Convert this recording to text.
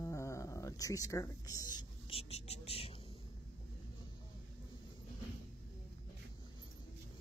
Tree skirts.